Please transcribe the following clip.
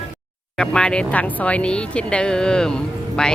กลับมาเดินทางซอยนี้เช่นเดิมไป